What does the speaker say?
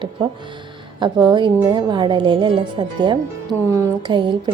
അപ്പോൾ ഇന്ന് വാഴയിലയിലല്ല സദ്യ, കയ്യിൽ.